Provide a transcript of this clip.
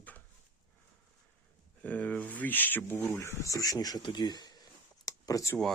Вище був руль, зручніше тоді працювати.